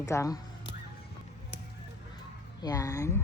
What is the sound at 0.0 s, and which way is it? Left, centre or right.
Speech, centre.